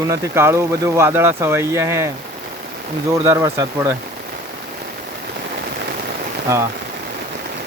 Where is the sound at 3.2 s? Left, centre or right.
Centre.